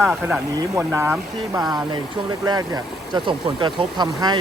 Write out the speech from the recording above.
ขณะนี้มวลน้ำที่มาในช่วงแรกๆเนี่ยจะส่งผลกระทบทำให้